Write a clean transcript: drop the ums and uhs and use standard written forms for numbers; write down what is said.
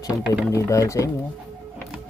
Siyempre, kundi dahil sa inyo.